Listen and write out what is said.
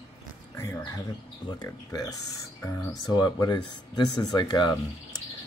Here, have a look at this. What is this? Is like.